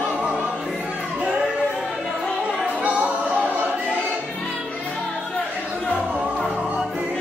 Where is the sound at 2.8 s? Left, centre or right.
Right.